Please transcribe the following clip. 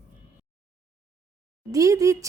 দিয়ে দিচ্ছি।